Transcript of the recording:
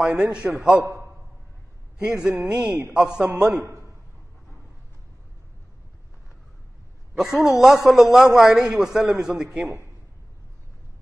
Financial help. He is in need of some money. Rasulullah sallallahu alayhi wasallam is on the camel.